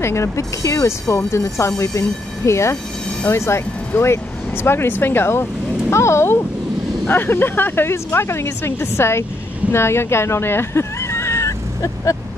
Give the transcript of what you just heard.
And a big queue has formed in the time we've been here. Oh, it's like, oh wait, he's waggling his finger. Oh, oh, oh no, he's waggling his finger to say, no, you ain't getting on here.